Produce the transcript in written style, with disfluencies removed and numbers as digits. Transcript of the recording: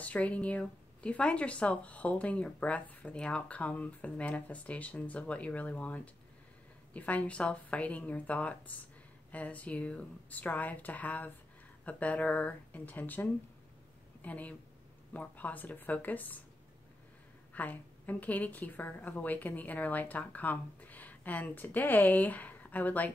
Frustrating you? Do you find yourself holding your breath for the outcome, for the manifestations of what you really want? Do you find yourself fighting your thoughts as you strive to have a better intention and a more positive focus? Hi, I'm Katie Kiefer of awakentheinnerlight.com, and today I would like